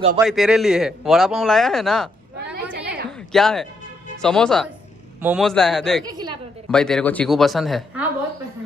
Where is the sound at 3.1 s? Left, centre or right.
Centre.